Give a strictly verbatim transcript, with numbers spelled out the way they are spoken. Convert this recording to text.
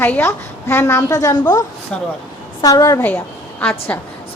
ভাইয়া, ভাইয়ার নামটা জানবো। সারোয়ার। সারোয়ার ভাইয়া, আচ্ছা।